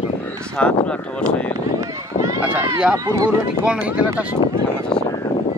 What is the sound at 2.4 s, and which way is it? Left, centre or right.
Speech, centre.